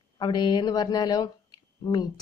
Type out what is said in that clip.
അവിടെ എന്ന് പറഞ്ഞാലോ മീറ്റ്.